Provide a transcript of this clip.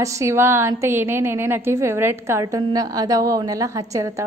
ಶಿವ ಅಂತ ಏನೇನು ಆಕಿ ಫೇವ್ರೇಟ್ ಕಾರ್ಟೂನ್ ಅದಾವು ಅವನ್ನೆಲ್ಲ ಹಚ್ಚಿರ್ತಾಳೆ.